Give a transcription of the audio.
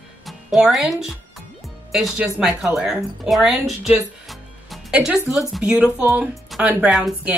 Orange is just my color. Orange just looks beautiful on brown skin.